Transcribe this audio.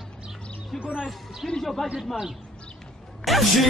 She gonna finish your budget, man.